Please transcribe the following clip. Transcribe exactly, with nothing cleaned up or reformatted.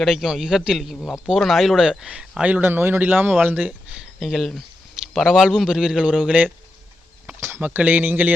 கிடைக்கும். இகத்தில் பூரண ஆயுளோட ஆயுளுடன் நோய் நொடி இல்லாமல் வாழ்ந்து நீங்கள் பரவாழ்வும் பெறுவீர்கள் உறவுகளே. மக்களே, நீங்கள்.